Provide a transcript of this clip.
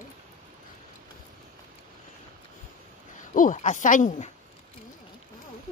Ooh, a sign.